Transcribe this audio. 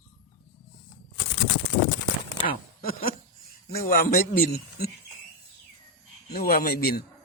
อ้าว นึกว่าไม่บิน นึกว่าไม่บิน